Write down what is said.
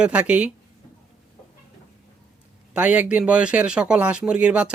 থাকি। তাই একদিন বয়সের সকল হাঁস মুরগির বাচ্চা।